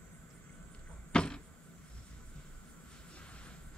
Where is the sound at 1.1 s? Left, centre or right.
Left.